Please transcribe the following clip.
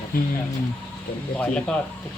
อืม บ่อยแล้วก็